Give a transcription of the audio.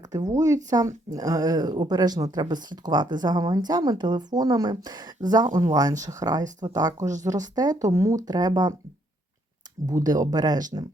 Активуються, обережно треба слідкувати за гаманцями, телефонами, за онлайн-шахрайство також зросте, тому треба бути обережним.